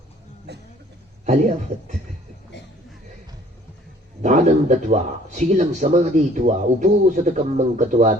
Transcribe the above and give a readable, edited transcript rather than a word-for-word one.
आली आफत. दानं दत्वा शीलं समाधीत्वा उपोसथ कम्मं कत्वा.